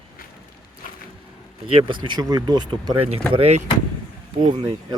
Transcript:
Є безключовий доступ передніх дверей, повний.